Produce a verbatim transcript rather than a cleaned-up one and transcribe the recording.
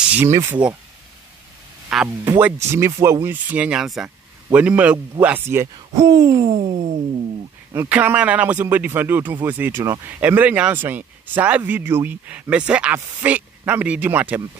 Gyimifoɔ, aboa gyimifoɔ a wonsua nyansa, w'anim agu aseɛ huu nkraman na na mo sɛ mobɛdi fa de Otumfoɔ Osei Tutu no mmerɛ nyansoe. Saa video yi mɛsɛ afe na mede di mo atɛm.